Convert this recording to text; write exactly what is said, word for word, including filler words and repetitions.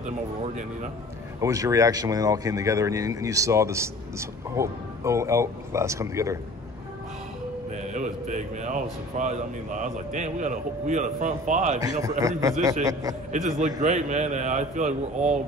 Them over Oregon, you know. What was your reaction when it all came together and you, and you saw this, this whole O L class come together? Man, it was big, man. I was surprised. I mean, like, I was like, damn, we got a we got a front five, you know, for every position. It just looked great, man. And I feel like we're all